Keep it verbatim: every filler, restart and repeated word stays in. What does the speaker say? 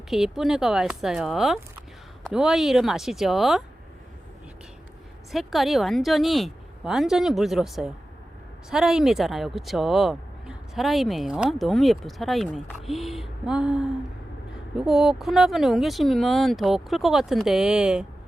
이렇게 예쁜 애가 와 있어요. 요 아이 이름 아시죠? 이렇게 색깔이 완전히 완전히 물들었어요. 사라히메잖아요. 그쵸? 사라히메예요. 너무 예쁜 사라히메. 와, 요거 큰 화분에 옮겨 심으면 더 클 것 같은데.